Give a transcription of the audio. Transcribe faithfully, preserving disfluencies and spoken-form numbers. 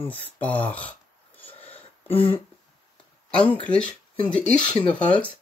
Ansbach. Hm, eigentlich finde ich jedenfalls.